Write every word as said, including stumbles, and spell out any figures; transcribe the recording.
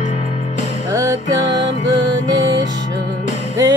A combination.